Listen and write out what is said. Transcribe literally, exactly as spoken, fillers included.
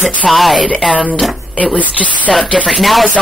Side, and it was just set up different. Now it's